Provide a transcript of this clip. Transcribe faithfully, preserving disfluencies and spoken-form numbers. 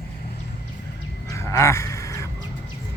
อ่ะ